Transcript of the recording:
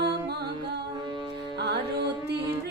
মাগা। আরতি।